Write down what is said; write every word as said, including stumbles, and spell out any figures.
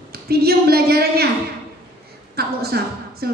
Video pembelajarannya Kak Muksa.